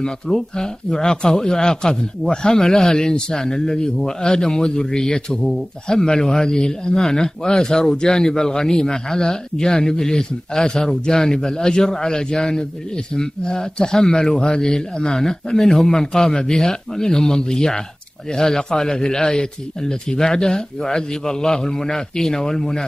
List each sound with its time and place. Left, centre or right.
0.0 s speech: centre
5.4 s speech: centre
5.9 s speech: centre